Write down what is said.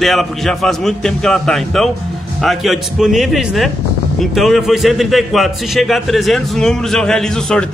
Dela, porque já faz muito tempo que ela tá. Então, aqui ó, disponíveis, né? Então já foi 134. Se chegar a 300 números, eu realizo o sorteio.